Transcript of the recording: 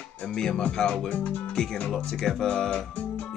And me and my pal were gigging a lot together.